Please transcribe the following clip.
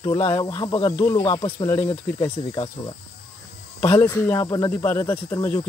टोला है, वहाँ पर अगर दो लोग आपस में लड़ेंगे तो फिर कैसे विकास होगा? पहले से यहाँ पर नदी पार रेता क्षेत्र में जो कि।